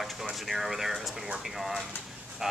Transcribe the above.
Electrical engineer over there, has been working on.